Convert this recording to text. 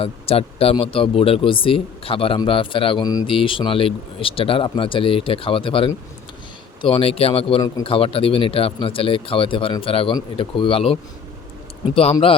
চারটার মতো বোর্ডার করছি। খাবার আমরা প্যারাগন দিই, সোনালি স্টার্টার, আপনারা চাইলে এটা খাওয়াতে পারেন। তো অনেকে আমাকে বলেন কোন খাবারটা দিবেন, এটা আপনার চাইলে খাওয়াতে পারেন প্যারাগন, এটা খুবই ভালো। তো আমরা